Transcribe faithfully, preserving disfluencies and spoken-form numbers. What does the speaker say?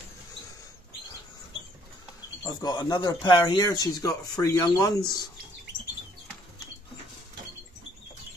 I've got another pair here. She's got three young ones.